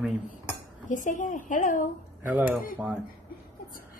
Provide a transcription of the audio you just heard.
Me. You say hi. Hello. Hello. Fine.